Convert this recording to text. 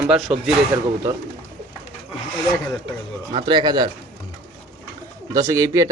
Number সবজি racer কবুতর। 1000 টাকা জোড়া। মাত্র 1000। দর্শক, এই পেয়ারটা।